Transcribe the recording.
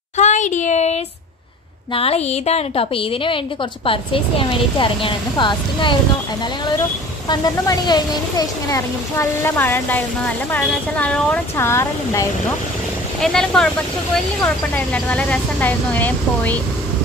Hi dears, നാളെ ഈദാണ് കേട്ടോ. അപ്പോൾ ഈദിന് വേണ്ടി കുറച്ച് പർച്ചേസ് ചെയ്യാൻ വേണ്ടിയിട്ട് ഇറങ്ങിയാണ്. ഇന്ന് ഫാസ്റ്റിംഗ് ആയിരുന്നു. എന്നാലും ഞങ്ങളൊരു 12 മണി കഴിഞ്ഞതിന് ശേഷം ഇങ്ങനെ ഇറങ്ങി. പക്ഷെ നല്ല മഴ ഉണ്ടായിരുന്നു. നല്ല മഴ എന്ന് വെച്ചാൽ നല്ലോണം ചാറലുണ്ടായിരുന്നു. എന്നാലും പക്ഷെ വലിയ കുഴപ്പമുണ്ടായിരുന്നില്ല കേട്ടോ. നല്ല രസമുണ്ടായിരുന്നു. അങ്ങനെ പോയി.